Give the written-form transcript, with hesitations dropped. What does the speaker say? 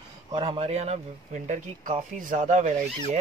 और हमारे यहाँ ना विंटर की काफ़ी ज़्यादा वैरायटी है।